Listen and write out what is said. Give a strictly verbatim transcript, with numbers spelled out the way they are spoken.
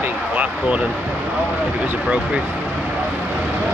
Being black more than if it was appropriate.